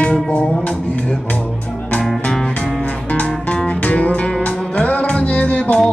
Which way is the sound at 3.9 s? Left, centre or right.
Left.